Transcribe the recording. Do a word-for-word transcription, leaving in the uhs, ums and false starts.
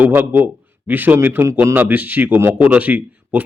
সৌভাগ্য, বৃষ, মিথুন, কন্যা, বৃশ্চিক ও মকর রাশি।